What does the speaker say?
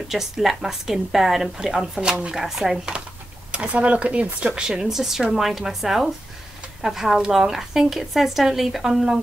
Just let my skin burn and put it on for longer. So let's have a look at the instructions just to remind myself of how long. I think it says don't leave it on longer.